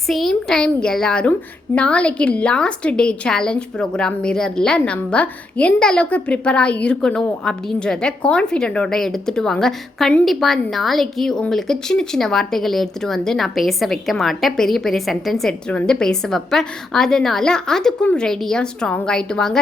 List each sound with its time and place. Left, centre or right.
0.1 s speech: centre